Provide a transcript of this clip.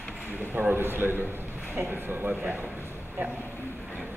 You can borrow this later. It's a library copy. Yeah.